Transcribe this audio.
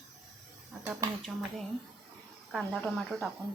आता आपण याच्यामध्ये कांदा टोमॅटो टाकून.